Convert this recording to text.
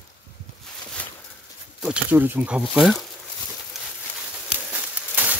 또 저쪽으로 좀 가볼까요?